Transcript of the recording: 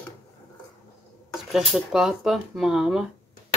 Спрашивает папа, мама.